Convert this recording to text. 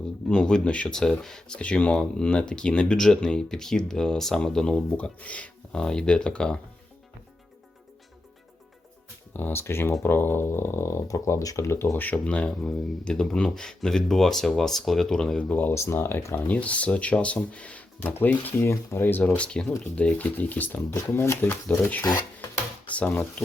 Ну, видно, що це, скажімо, не такий небюджетний підхід саме до ноутбука. Йде така, скажімо, прокладочка для того, щоб ну, не відбивався у вас, клавіатура не відбивалась на екрані з часом. Наклейки рейзеровські, ну, тут деякі якісь там документи. До речі, саме тут.